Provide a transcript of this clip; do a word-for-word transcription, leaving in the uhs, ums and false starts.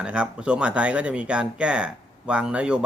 นะครับกระทรวงมหาดไทยก็จะมีการแก้วางนโยบาย